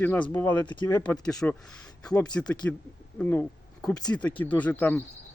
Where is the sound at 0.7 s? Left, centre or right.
Centre.